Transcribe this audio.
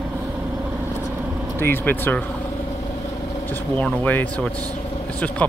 These bits are just worn away, so it's just popped.